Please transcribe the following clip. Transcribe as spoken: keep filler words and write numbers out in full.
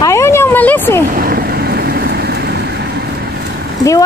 Ayaw niya umalis eh. Di.